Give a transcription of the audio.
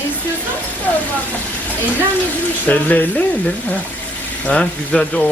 İstiyorsun? Elle anneciğim işte. Elle elle elle. Ha. Ha, güzelce.